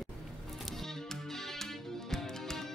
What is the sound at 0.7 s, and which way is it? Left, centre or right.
Music, centre.